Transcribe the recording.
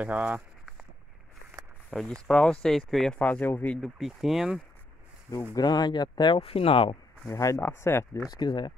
Já eu disse pra vocês que eu ia fazer o vídeo do pequeno, do grande até o final. E vai dar certo, Deus quiser.